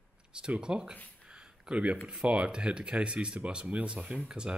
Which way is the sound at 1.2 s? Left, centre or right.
Centre.